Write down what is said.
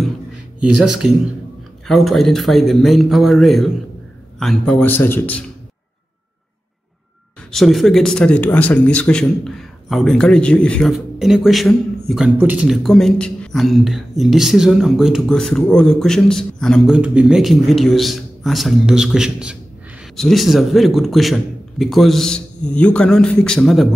He is asking how to identify the main power rail and power circuits. So before we get started to answering this question, I would encourage you, if you have any question, you can put it in a comment, and in this season I'm going to go through all the questions and I'm going to be making videos answering those questions. So this is a very good question because you cannot fix a motherboard.